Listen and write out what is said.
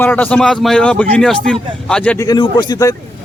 मराठा समाज, महिला भगिनी असतील, आज या ठिकाणी उपस्थित आहेत.